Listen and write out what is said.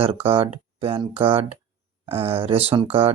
Aadhaar card, PAN card, ration card.